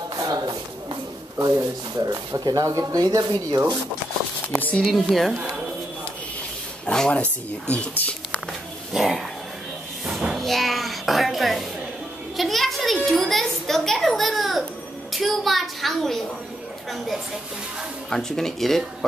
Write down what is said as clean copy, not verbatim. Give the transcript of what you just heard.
Oh yeah, this is better. Okay, now get in the video. You sit in here, and I want to see you eat. There. Yeah, burger. Should we actually do this? They'll get a little too much hungry from this, I think. Aren't you going to eat it?